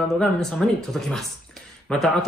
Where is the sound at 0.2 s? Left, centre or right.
Centre.